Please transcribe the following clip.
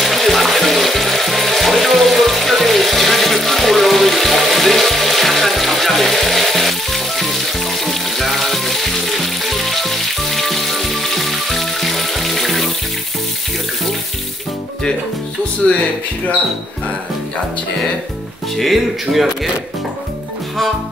튀김 안 되는 거거든요. 어느 정도 튀겨지면 지글지글 끓어 올라오는 이 거품들이 약간 잠잠해요. 거품이 조금 잔잔하게 튀겨주고 이제 소스에 필요한 야채, 제일 중요한 게 파.